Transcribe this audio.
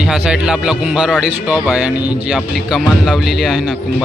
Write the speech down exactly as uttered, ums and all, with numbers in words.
ह्या साईडला आपला कुंभारवाडी स्टॉप आहे आणि जी आपली कमान लावलेली आहे ना कुंभार.